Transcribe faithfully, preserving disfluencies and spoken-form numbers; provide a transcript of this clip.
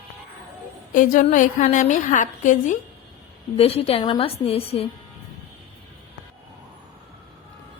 এজন্য এখানে আমি হাফ কেজি দেশি ট্যাংরা মাছ নিয়েছি।